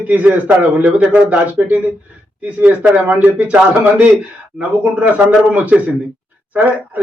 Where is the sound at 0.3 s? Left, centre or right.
Right.